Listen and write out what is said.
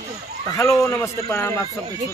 तो हेलो नमस्ते प्रणाम आप सबके।